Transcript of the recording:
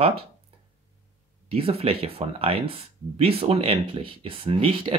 Diese Fläche von 1 bis unendlich ist nicht